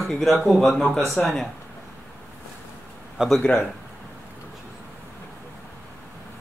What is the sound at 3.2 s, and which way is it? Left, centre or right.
Speech, centre.